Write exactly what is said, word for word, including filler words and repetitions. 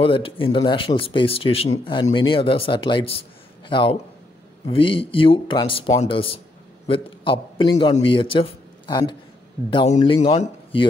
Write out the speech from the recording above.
That International Space Station and many other satellites have V U transponders with uplink on V H F and downlink on U.